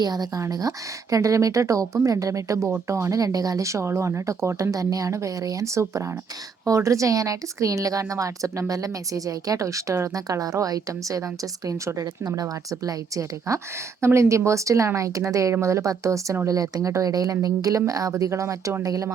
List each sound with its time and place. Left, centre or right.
0.0 s speech: right
1.1 s speech: right